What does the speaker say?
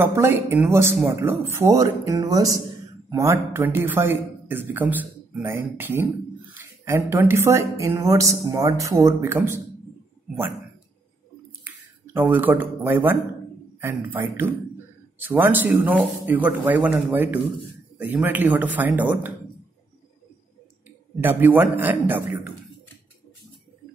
Apply inverse modulo, 4 inverse mod 25 is becomes 19 and 25 inverse mod 4 becomes 1. Now we got y1 and y2. So once you know you got y1 and y2, immediately you have to find out w1 and w2.